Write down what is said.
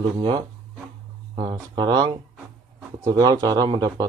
Sebelumnya. Nah, sekarang tutorial cara